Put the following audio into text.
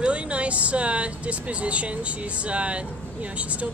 Really nice disposition. She's, you know, she's still